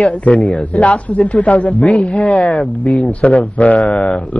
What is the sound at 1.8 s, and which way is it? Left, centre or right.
Speech, centre.